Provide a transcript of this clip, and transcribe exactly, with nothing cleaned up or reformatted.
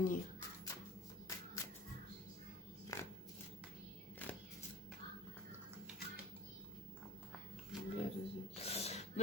Ні. Березень.